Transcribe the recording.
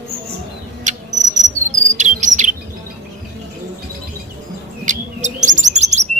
(no speech)